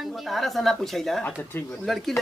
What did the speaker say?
तारा से ना पूछैला। अच्छा ठीक बा। लड़की।